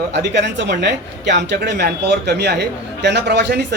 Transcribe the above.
अधिकाऱ्यांचं म्हणणं आहे की आमच्याकडे मॅनपॉवर कमी आहे, त्यांना प्रवाशांनी.